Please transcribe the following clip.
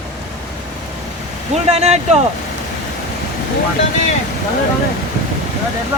ফুল ডানে তো। ফুল ডানে। ডানে ডানে।